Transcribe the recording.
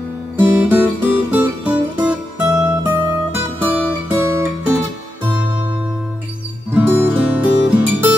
(no speech)